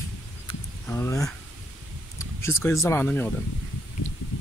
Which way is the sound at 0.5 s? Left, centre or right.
Centre.